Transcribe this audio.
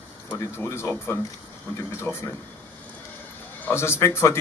Vor den Todesopfern und den Betroffenen. Aus Respekt vor